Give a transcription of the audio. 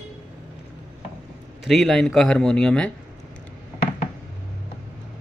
3 line का harmonium है।